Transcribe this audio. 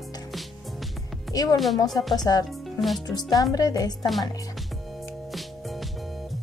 Y volvemos a pasar nuestro estambre de esta manera.